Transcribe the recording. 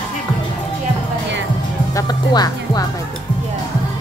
Dapat kuah, kuah apa itu?